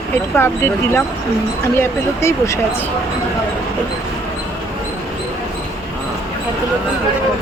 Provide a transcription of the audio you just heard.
এটুকু আপডেট দিলাম। আমি অ্যাপোলোতেই বসে আছি।